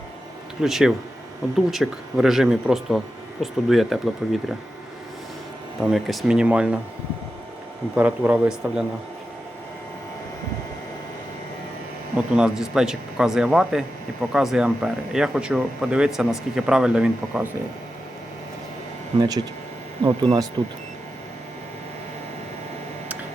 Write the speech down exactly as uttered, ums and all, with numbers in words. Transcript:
Включив обдувчик в режимі просто, просто дує тепле повітря. Там якась мінімальна температура виставлена. От у нас дисплейчик показує вати і показує ампери. Я хочу подивитися, наскільки правильно він показує. Значить, от у нас тут.